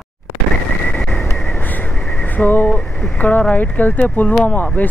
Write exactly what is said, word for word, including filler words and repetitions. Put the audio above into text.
So ఇక్కడ రైట్కి వెళ్తే పుల్వామా.